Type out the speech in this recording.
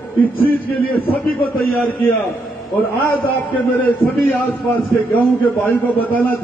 इस चीज के लिए सभी को तैयार किया। और आज आपके मेरे सभी आसपास के गांव के भाई को बताना।